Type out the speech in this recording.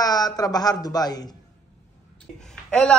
Trabajar Dubai. El